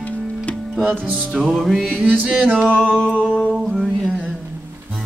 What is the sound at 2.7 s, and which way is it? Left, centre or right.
Music, centre.